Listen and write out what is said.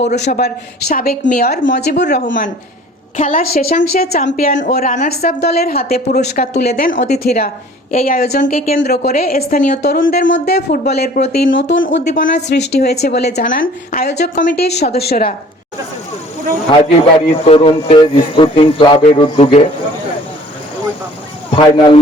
পৌরসভার সাবেক মেয়র মজিবুর রহমান। খেলার শেষাংশে চ্যাম্পিয়ন ও রানার্স আপ দলের হাতে পুরস্কার তুলে দেন অতিথিরা। এই আয়োজনকে কেন্দ্র করে স্থানীয় তরুণদের মধ্যে ফুটবলের প্রতি নতুন উদ্দীপনার সৃষ্টি হয়েছে বলে জানান আয়োজক কমিটির সদস্যরা। হাজীবাড়ি তরুণ তেজ স্পোর্টিং ক্লাবের উদ্যোগে ফাইনাল।